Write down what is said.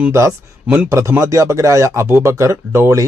ദാസ്, മുൻ പ്രഥമാധ്യാപകരായ അബൂബക്കർ, ഡോളി.